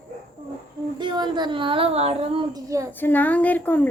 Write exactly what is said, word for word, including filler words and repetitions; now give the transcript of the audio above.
முடி வந்ததுனால வர முடியாது. ஸோ நாங்கள் இருக்கோம்ல.